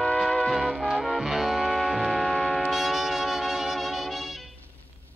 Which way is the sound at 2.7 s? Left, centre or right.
Centre.